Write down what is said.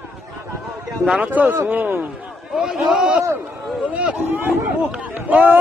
Nram no txawj xwb.